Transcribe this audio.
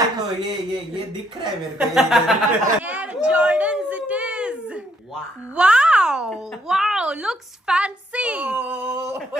देखो ये दिख रहा है मेरे को। Air Jordans it is. Wow, wow, looks fancy.